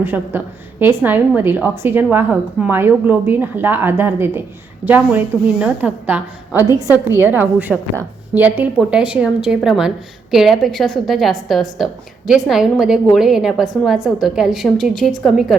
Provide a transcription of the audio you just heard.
शकतं. हे स्नायूंमधील ऑक्सिजन वाहक मायोग्लोबिनला आधार देते, ज्यामुळे तुम्ही न थकता अधिक सक्रिय राहू शकता. यातील पोटॅशियमचे प्रमाण केळ्यापेक्षा सुद्धा जास्त असतं, जे स्नायूंमध्ये गोळे येण्यापासून वाचवतं, कॅल्शियमची झीज कमी करतं.